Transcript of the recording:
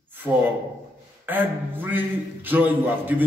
For every joy you have given.